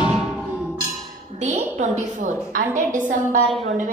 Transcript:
D24 అంటే December.